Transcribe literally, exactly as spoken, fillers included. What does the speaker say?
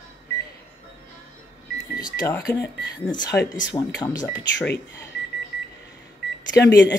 Just darken it, and let's hope this one comes up a treat. It's going to be a